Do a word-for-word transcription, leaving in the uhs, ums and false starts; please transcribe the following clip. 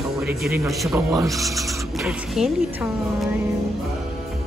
Already getting a sugar rush. It's candy time.